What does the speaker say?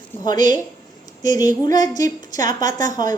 ঘরে যে রেগুলার যে চা পাতা হয়।